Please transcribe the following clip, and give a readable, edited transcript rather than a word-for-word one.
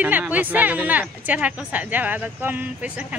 ᱛᱤᱱᱟᱹᱜ ᱯᱚᱭᱥᱟ ᱩᱱᱟᱹᱜ ᱪᱮᱦᱨᱟ ᱠᱚ ᱥᱟᱡᱟᱣᱟ, ᱟᱫᱚ ᱠᱚᱢ ᱯᱚᱭᱥᱟ ᱠᱷᱟᱱ᱾